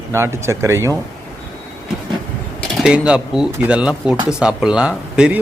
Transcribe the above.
நாட்டு சர்க்கரையும் தேங்காய் பூ இதெல்லாம் போட்டு சாப்பிட்லாம். பெரிய.